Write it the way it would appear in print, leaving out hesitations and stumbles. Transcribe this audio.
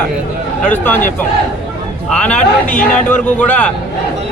నడుస్తామని చెప్పాం. ఆనాటి నుండి ఈనాటి వరకు కూడా.